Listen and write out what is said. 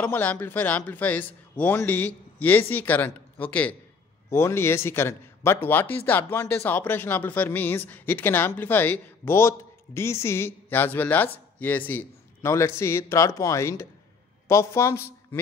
Normal amplifier amplifies only AC current. Okay, only AC current. But what is the advantage of operational amplifier means it can amplify both DC as well as AC. Now let's see third point, performs